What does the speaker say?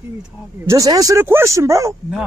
Just answer the question, bro. No.